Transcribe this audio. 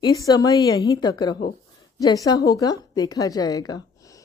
इस समय यहीं तक रहो, जैसा होगा देखा जाएगा।